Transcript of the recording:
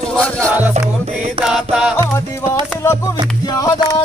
వర్గాల స్ఫూర్తిదాత. ఆదివాసులకు విద్యాదాత.